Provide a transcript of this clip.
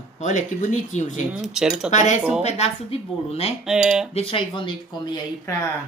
Olha que bonitinho, gente. O cheiro tá tão Parece um pedaço de bolo, né? É. Deixa a Ivoneide comer aí pra...